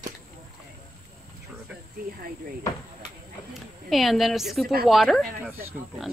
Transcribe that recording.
Terrific. Dehydrated. And then a scoop of water. A scoop of